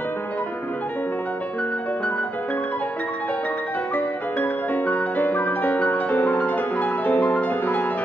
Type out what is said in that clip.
(no speech)